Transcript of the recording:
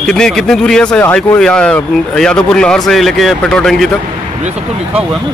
कितनी दूरी है sir high court या यादवपुर नहर से लेके पेट्रोल टंकी तक? ये सब तो लिखा हुआ है ना।